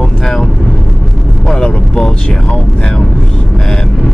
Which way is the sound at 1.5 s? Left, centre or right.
Centre.